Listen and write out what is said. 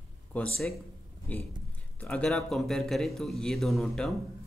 cosec A। तो अगर आप कंपेयर करें तो ये दोनों टर्म।